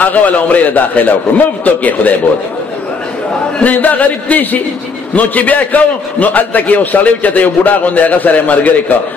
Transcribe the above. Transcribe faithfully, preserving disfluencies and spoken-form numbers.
هغه ولا عمرې له داخله وکړو، مفتو کې خدای بوت. نه دا غریب دی شي. نو چې بیا کو، نو هلته کې یو سړی و چې ته یو بوډا غوندې، هغه سره یې ملګری کړ.